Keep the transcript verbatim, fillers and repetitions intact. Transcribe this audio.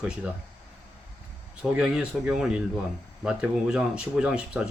것이다. 소경이 소경을 인도함. 마태복음 오 장 십오 장 십사 절.